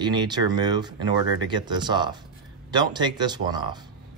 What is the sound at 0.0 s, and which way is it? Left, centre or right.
Speech, centre.